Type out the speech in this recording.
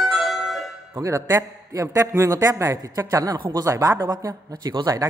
Có nghĩa là test, em test nguyên con tép này thì chắc chắn là nó không có giải bát đâu bác nhé, nó chỉ có giải đanh.